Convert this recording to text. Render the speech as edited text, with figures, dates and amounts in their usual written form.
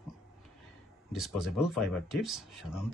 Disposable fibre tips সাধারণত।